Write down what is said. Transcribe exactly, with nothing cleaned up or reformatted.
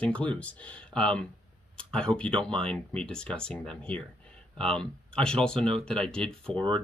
Clues. Um, I hope you don't mind me discussing them here. Um, I should also note that I did forward